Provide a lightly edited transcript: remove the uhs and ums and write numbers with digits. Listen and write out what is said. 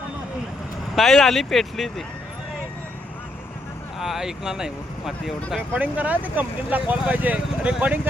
नाही झाली, पेटली ती. ऐकणार नाही हो, माती एवढं. रेकॉर्डिंग करा, ते कंपनीला कॉल पाहिजे रेकॉर्डिंग.